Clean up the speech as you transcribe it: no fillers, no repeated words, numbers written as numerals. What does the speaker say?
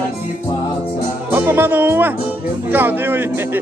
Tô tomando uma, um caldinho aí.